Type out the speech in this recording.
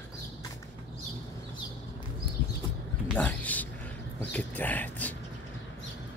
Nice. Look at that.